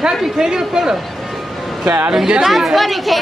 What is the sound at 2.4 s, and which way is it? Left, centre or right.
Speech, centre.